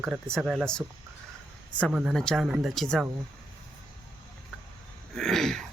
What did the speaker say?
संक्रांती सगळ्याला सुख समाधानाच्या आनंदाची जावो.